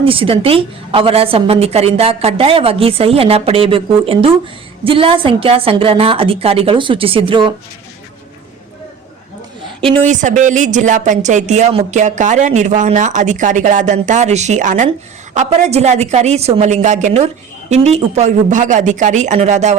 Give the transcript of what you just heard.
ಸಂಬಂಧಿಸಿದಂತೆ ಅವರ ಸಂಬಂಧಿಕರಿಂದ ಕಡ್ಡಾಯವಾಗಿ ಸಹಿಯನ್ನ ಪಡೆಯಬೇಕು ಎಂದು ಜಿಲ್ಲಾ ಸಂಖ್ಯಾ ಸಂಗ್ರಹಣಾ ಅಧಿಕಾರಿಗಳು ಸೂಚಿಸಿದರು. ಇನ್ನು ಈ ಸಭೆಯಲ್ಲಿ ಜಿಲ್ಲಾ ಪಂಚಾಯಿತಿಯ ಮುಖ್ಯ ಕಾರ್ಯನಿರ್ವಹಣಾ ಅಧಿಕಾರಿಗಳಾದಂತಹ ರಿಷಿ ಆನಂದ್, ಅಪರ ಜಿಲ್ಲಾಧಿಕಾರಿ ಸೋಮಲಿಂಗ ಗೆನ್ನೂರ್, ಇಂಡಿ ಉಪವಿಭಾಗಾಧಿಕಾರಿ ಅನುರಾಧ.